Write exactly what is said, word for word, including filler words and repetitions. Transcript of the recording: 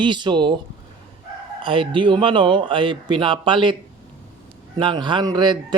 Piso ay di umano ay pinapalit ng one hundred.